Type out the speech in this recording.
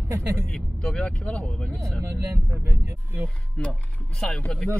Itt dobjalak ki valahol, vagy mit Nem, majd lentebb egy. Jó. Na, szálljunk addig. De.